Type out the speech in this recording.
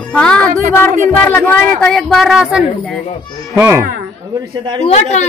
हाँ, 2 बार 3 बार लगवाए हैं तो एक बार राशन मिला है। हाँ। वो।